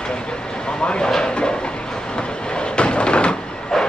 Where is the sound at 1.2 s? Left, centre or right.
Left.